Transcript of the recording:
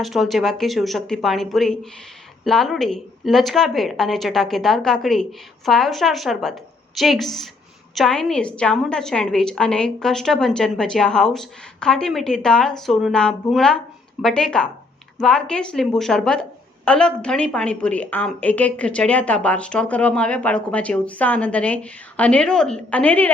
Stall જેવા કે શિવશક્તિ પાણીપુરી, લાલુડી, લચકા ભેળ અને ચટાકેદાર કાકડી, ફાઇવ સ્ટાર શરબત, ચિગ્સ ચાઇનીઝ, ચામુંડા સેન્ડવિચ અને કષ્ટભંજન ભજીયા હાઉસ, ખાટી મીઠી દાળ, સોનુના ભૂંગળા બટેકા, દ્વારકેશ લીંબુ શરબત, અલખ ધણી પાણીપુરી, આમ એક એક ચડ્યાતા 12 સ્ટોલ કરવામાં આવ્યા. બાળકોમાં જે ઉત્સાહ, આનંદ અને અનેરી.